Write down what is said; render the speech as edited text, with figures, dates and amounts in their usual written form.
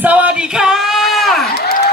สวัสดีค่ะ。